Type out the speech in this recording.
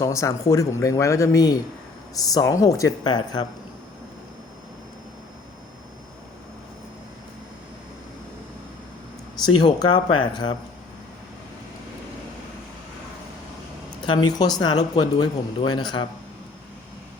2-3 คู่ที่ผมเล็งไว้ก็จะมี 2678 ครับ 4698 ครับ ถ้ามีโฆษณารบกวนดูให้ผมด้วยนะครับ